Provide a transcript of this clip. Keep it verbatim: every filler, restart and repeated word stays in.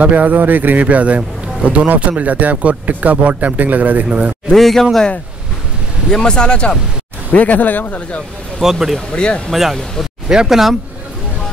प्याज है और एक क्रीमी प्याज है, तो दोनों ऑप्शन मिल जाते हैं आपको। टिक्का बहुत टेम्पटिंग लग रहा है देखने में। भैया ये क्या मंगाया है? ये मसाला चाप। भैया कैसा लगा मसाला चाप? बहुत बढ़िया, बढ़िया है, मज़ा आ गया। भैया आपका नाम?